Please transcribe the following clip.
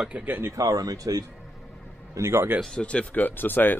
Getting your car MOT'd, and you got to get a certificate to say